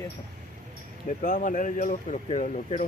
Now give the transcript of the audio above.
Eso. De todas maneras, yo lo quiero.